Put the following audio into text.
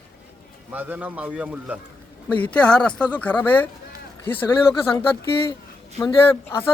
माझं नाव माविया मुल्ला. मग इथे हा रस्ता जो खराब आहे, ही सगळे लोक सांगतात की म्हणजे असा.